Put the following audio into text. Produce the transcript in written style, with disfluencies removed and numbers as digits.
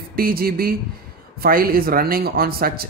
50 GB file is running on such